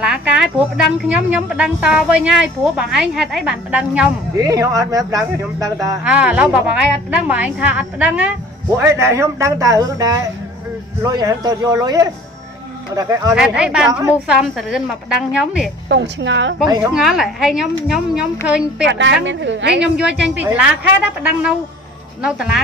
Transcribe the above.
លាការ ព្រោះប្តឹងខ្ញុំ ខ្ញុំប្តឹងតវិញហើយ ព្រោះបងឯងហេតុអីបានប្តឹងខ្ញុំ? ទេ ខ្ញុំអត់មានប្តឹង ខ្ញុំដឹងតែ អើឥឡូវបើបងឯងអត់ប្តឹង បងឯងថាអត់ប្តឹងណា ព្រោះអីដែលខ្ញុំដឹងតែរឿងដែលលុយខ្ញុំទៅយកលុយទេ តែគេអត់ ហេតុអីបានឈ្មោះសំសរឿនមកប្តឹងខ្ញុំនេះ? ពងឆ្ងល់ ពងឆ្ងល់ហើយ ខ្ញុំឃើញពាក្យប្តឹងនេះ ខ្ញុំយកចេញពីសាលាខេត្ត ប្តឹងនៅសាលា។